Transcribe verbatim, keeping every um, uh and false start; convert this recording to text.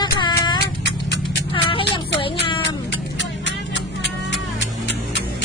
นะคะ ทาให้อย่างสวยงาม สวยมากเลยค่ะ